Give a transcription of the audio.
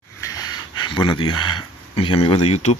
Buenos días, mis amigos de YouTube.